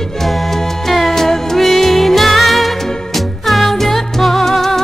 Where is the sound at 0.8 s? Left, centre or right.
Centre.